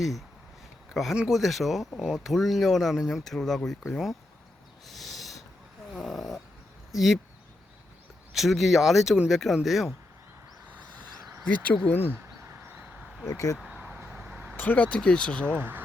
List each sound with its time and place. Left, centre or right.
1.1 s speech: centre
4.9 s owl: centre
5.9 s dog: centre
6.9 s speech: centre
8.3 s speech: centre
9.6 s speech: centre
11.4 s speech: centre
13.2 s speech: left
13.6 s vehicle: centre
13.8 s vehicle: centre
14.5 s speech: left
15.5 s speech: right